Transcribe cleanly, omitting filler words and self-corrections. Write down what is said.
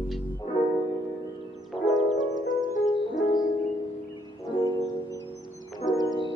(no speech)